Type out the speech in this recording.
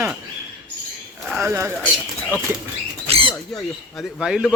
Okay. అయ్యో అయ్యో అయ్యో, అది వైల్డ్.